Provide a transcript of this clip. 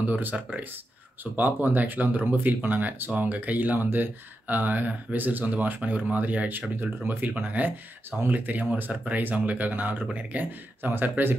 வந்து ஒரு surprise. So பாப்பா வந்து ஆக்சுவலாக வந்து ரொம்ப ஃபீல் பண்ணாங்க. ஸோ அவங்க கையெல்லாம் வந்து வெசல்ஸ் வந்து வாஷ் பண்ணி ஒரு மாதிரி ஆயிடுச்சு அப்படின்னு சொல்லிட்டு ரொம்ப ஃபீல் பண்ணாங்க. ஸோ அவங்களுக்கு தெரியாமல் ஒரு சர்ப்ரைஸ் அவங்களுக்காக நான் ஆர்டர் பண்ணியிருக்கேன். ஸோ அவங்க சர்ப்ரைஸ்.